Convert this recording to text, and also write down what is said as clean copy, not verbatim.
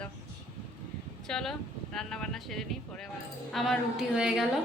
চলো রান্না বান্না সেরে নিই, পরে আবার। আমার রুটি হয়ে গেল।